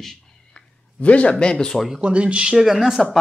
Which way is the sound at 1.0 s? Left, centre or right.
Left.